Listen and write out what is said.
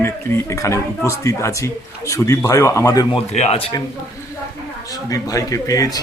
নেত্রী এখানে উপস্থিত আছি। সুদীপ ভাইও আমাদের মধ্যে আছেন, সুদীপ ভাইকে পেয়েছি।